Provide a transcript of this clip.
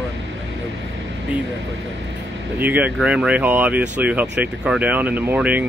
And be there quicker. You got Graham Rahal, obviously, who helped shake the car down in the morning.